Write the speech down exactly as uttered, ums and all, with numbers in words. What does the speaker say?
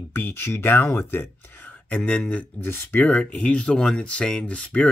Beat you down with it. And then the, the spirit, he's the one that's saying, the spirit.